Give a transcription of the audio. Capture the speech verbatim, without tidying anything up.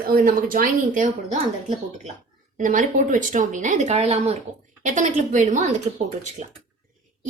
நமக்கு ஜாயினிங் தேவைப்படுதோ அந்த இடத்துல போட்டுக்கலாம். இந்த மாதிரி போட்டு வச்சிட்டோம் அப்படின்னா இது கழலாமல் இருக்கும். எத்தனை கிளிப் வேணுமோ அந்த கிளிப் போட்டு வச்சுக்கலாம்.